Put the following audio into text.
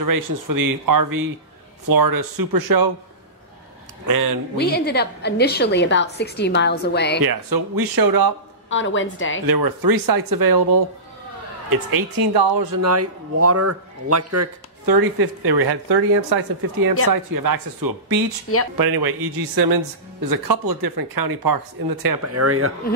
Reservations for the RV Florida Supershow. And we ended up initially about 60 miles away. Yeah, so we showed up on a Wednesday. There were 3 sites available. It's $18 a night, water, electric, 30, 50, they had 30 amp sites and 50 amp sites. You have access to a beach. Yep. But anyway, E.G. Simmons, there's a couple of different county parks in the Tampa area.